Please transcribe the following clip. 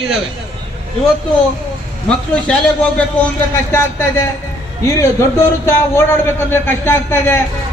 ಇದಾವೆ. ಇವತ್ತು ಮಕ್ಕಳು ಶಾಲೆಗೆ ಹೋಗ್ಬೇಕು ಅಂದ್ರೆ ಕಷ್ಟ ಆಗ್ತಾ ಇದೆ. ಈ ದೊಡ್ಡವರು ಸಹ ಓಡಾಡ್ಬೇಕಂದ್ರೆ ಕಷ್ಟ ಆಗ್ತಾ ಇದೆ.